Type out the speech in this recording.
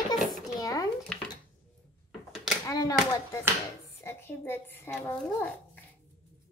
Like a stand. I don't know what this is. Okay, let's have a look.